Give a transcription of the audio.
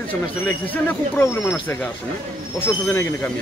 Με στελέχη δεν έχουν πρόβλημα να στεγάσουν, ωστόσο δεν έγινε καμία.